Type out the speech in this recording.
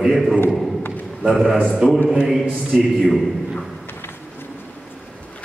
Ветру над раздольной степью.